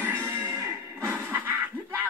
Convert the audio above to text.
That